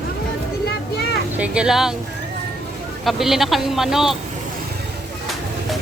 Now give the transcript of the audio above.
Tilapia. Sige lang. Kabili na kaming manok.